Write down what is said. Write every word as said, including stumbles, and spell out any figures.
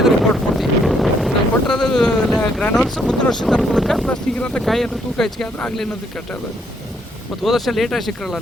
Report ಕೊಡ್ತೀವಿ ನಾವು. ಕೊಟ್ಟರೆ ಅದು ಗ್ರಾನಲ್ಸ್ ಮುಂದಿನ ವರ್ಷದ ಅನುಕೂಲಕ್ಕೆ, ಪ್ಲಸ್ ಈಗಿರೋಂಥ ಕಾಯಿ ಅಂದ್ರೆ ತೂಕ ಹೆಚ್ಚಿಗೆ ಆದ್ರೆ ಆಗಲಿ ಅನ್ನೋದಕ್ಕೆ ಅಷ್ಟೇ ಅದು. ಮತ್ತು ಹೋದ ವರ್ಷ ಲೇಟಾಗಿ ಸಿಕ್ಕರಲ್ಲ.